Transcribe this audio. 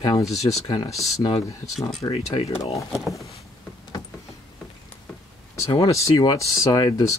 Pounds. It's just kind of snug. It's not very tight at all. So I want to see what side this